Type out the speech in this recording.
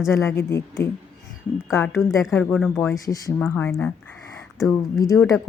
মজা লাগে দেখতে। কার্টুন দেখার কোনো বয়সের সীমা হয় না। তো ভিডিওটা।